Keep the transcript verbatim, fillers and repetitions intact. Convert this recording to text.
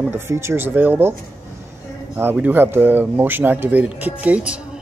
Some of the features available. Uh, we do have the motion activated kick gate.